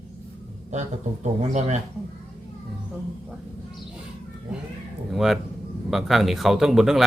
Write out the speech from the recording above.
แต่ก็ตรงๆมันบ่แม่ ตรงตัว อย่างว่าบางครั้งนี่เขาทั้งบนทั้งล่าง